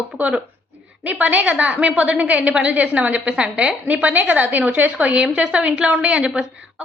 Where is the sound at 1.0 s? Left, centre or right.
Right.